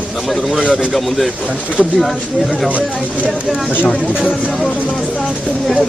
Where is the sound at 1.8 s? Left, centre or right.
Centre.